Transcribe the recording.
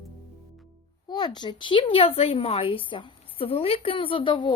Отже, чим я займаюся? З великим задоволенням.